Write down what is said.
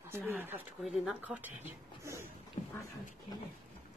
Last week after going in that cottage. My throat's killing.